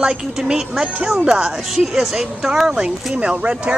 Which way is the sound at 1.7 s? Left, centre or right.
Centre.